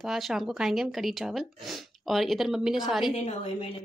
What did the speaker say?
तो आज शाम को खाएंगे हम कढ़ी चावल। और इधर मम्मी ने सारी दिन हो गए मैंने।